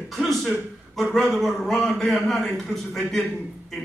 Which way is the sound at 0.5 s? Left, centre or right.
Centre.